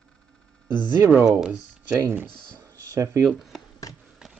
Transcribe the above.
0 is James Sheffield.